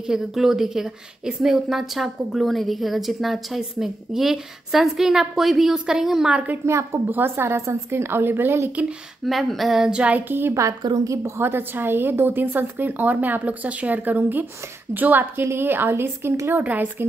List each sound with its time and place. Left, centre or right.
0.0 s a woman's voice: centre
6.6 s a woman's voice: right
9.2 s a woman's voice: centre; by 10.5 s right
11.1 s a woman's voice: right